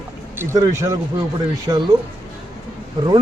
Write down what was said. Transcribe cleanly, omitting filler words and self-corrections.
ఇతర విషయాలకు ఉపయోగపడే విషయాల్లో.